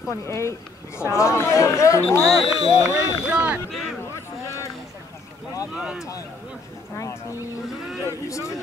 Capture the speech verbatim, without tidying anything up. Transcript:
Twenty-eight. Shot. Nineteen.